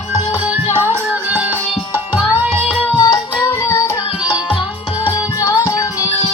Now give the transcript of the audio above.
চরণে, মায়ের অঞ্চল ধরি চঞ্চল চরণে।